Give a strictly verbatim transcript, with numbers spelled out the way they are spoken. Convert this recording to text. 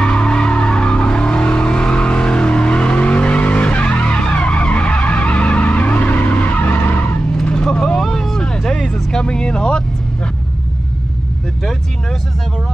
Oh, jeez, it's coming in hot. The dirty nurses have arrived.